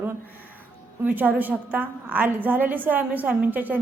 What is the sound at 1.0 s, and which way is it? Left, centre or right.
A woman's voice, right.